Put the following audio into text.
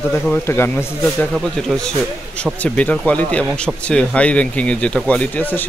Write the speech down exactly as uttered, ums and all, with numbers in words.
দেখাবো একটা গান মেসেঞ্জার দেখাবো, যেটা হচ্ছে সবচেয়ে বেটার কোয়ালিটি এবং সবচেয়ে হাই র্যাঙ্কিংয়ের যেটা কোয়ালিটি আছে।